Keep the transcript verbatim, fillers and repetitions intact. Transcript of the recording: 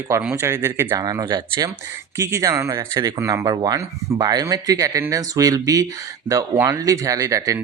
কর্মচারীদেরকে জানানো যাচ্ছে। কি কি জানানো যাচ্ছে দেখুন। Number one, biometric attendance will be the only valid attendance.